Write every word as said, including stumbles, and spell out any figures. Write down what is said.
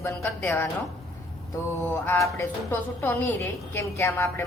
બંધ કરી દેવાનો. તો આ આપણે છૂટો છૂટો નહીં રહે, કેમ કે આમાં આપણે.